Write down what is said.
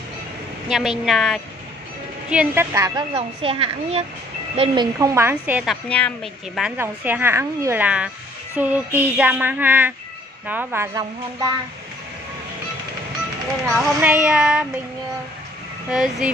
Nhà mình là chuyên tất cả các dòng xe hãng nhé. Bên mình không bán xe tạp nham, mình chỉ bán dòng xe hãng như là Suzuki, Yamaha đó và dòng Honda. Nên là hôm nay mình.